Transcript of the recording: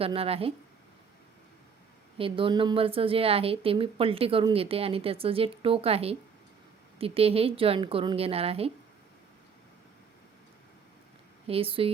करणार आहे. हे 2 नंबरचं जे आहे ते मी पलटी करून घेते आणि त्याचं जे टोक आहे तिथे हे जॉईन करून घेणार आहे. हे सुई.